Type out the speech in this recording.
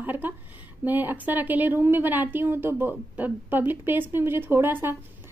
बाहर का। मैं अक्सर अकेले रूम में बनाती हूँ, तो पब्लिक प्लेस में मुझे थोड़ा सा।